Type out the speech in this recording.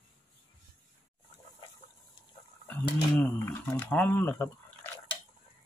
หอมๆ เลยครับ